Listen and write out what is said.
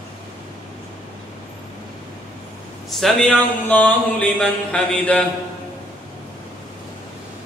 سمع الله لمن حمده.